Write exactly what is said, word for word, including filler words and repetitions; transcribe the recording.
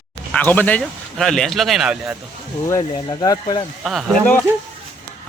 આંખો બંધ થઈ જાવ. અરે, લેન્સ લગાવીને આવે આ તો. ઓવે લે, લગાવત પડે ને. હા. હેલો.